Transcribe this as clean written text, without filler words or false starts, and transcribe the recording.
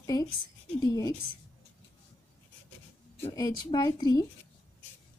X dx, तो h by 3.